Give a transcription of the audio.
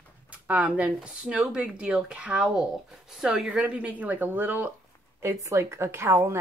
Then Snow Big Deal Cowl. So you're going to be making like a little, it's like a cowl.